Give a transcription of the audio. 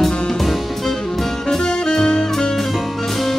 (no speech)